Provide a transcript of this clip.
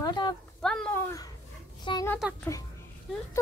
Ahora vamos a notas.